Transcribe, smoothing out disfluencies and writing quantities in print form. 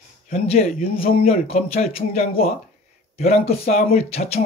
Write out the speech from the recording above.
현재 윤석열 검찰총장과 벼랑 끝 싸움을 자청.